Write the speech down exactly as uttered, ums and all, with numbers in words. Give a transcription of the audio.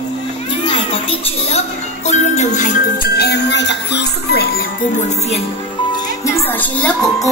Những ngày có tiết trên lớp, cô luôn đồng hành cùng chúng em ngay cả khi sức khỏe làm cô buồn phiền. Những giờ trên lớp của cô.